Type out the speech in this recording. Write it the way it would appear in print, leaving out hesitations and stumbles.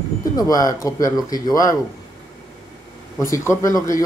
Usted no va a copiar lo que yo hago. O si copia lo que yo